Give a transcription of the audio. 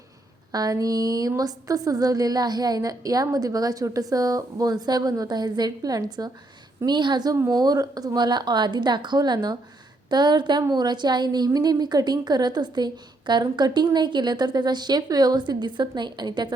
आणि मस्त सजवलेलं आहे आईनं. यामध्ये बघा छोटंसं बोन्साय बनवत आहे झेड प्लांटचं. मी हा जो मोर तुम्हाला आधी दाखवला ना, तर त्या मोराची आई नेहमी नेहमी कटिंग करत असते, कारण कटिंग नाही केलं तर त्याचा शेप व्यवस्थित दिसत नाही आणि त्याचा.